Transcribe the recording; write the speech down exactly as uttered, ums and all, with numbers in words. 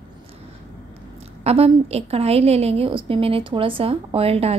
अब हम एक कढ़ाई ले लेंगे, उसमें मैंने थोड़ा सा ऑयल डाल।